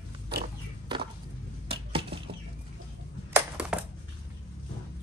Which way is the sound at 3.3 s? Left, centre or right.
Centre.